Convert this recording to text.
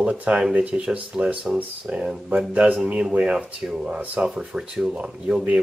The time they teach us lessons, but it doesn't mean we have to suffer for too long. You'll be